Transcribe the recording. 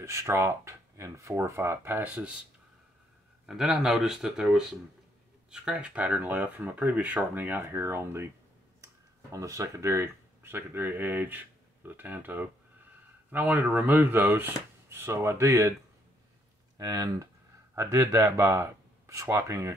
It stropped in 4 or 5 passes. And then I noticed that there was some scratch pattern left from a previous sharpening out here on the secondary edge of the Tanto. And I wanted to remove those, so I did. And I did that by swiping